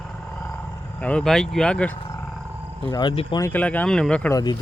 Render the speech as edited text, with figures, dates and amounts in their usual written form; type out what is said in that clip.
હવે ભાઈ ગયો આગળ. અડધી પોણી કલાક આમને એમ રખડવા દીધું.